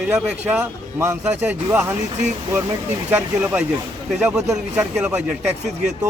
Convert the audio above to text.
त्याच्यापेक्षा माणसाच्या जीवाहानीची गव्हर्नमेंटने विचार केला पाहिजे, त्याच्याबद्दल विचार केला पाहिजे. टॅक्सेस घेतो.